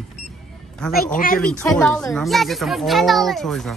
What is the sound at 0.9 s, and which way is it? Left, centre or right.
Speech, left.